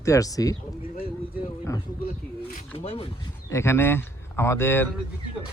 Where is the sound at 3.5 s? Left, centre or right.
Centre.